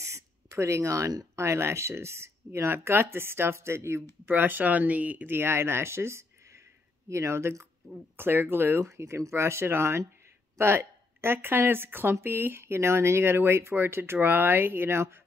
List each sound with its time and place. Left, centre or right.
0.0 s a sound: right
1.3 s speech: right
4.3 s speech: right
8.8 s speech: right